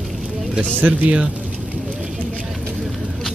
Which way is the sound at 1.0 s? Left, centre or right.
Right.